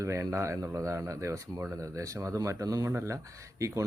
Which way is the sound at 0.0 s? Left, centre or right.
Right.